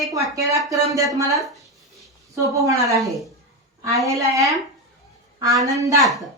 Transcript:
एक वाक्याला क्रम द्या, तुम्हाला सोपं होणार आहे. आहेला एम, आनंदात.